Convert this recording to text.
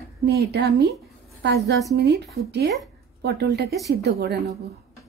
নিয়ে এটা আমি 5-10 মিনিট ফুটিয়ে পটলটাকে সিদ্ধ করে নেব।